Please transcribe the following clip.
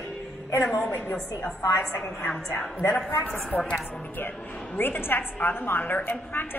In a moment, you'll see a 5-second countdown. Then a practice forecast will begin. Read the text on the monitor and practice.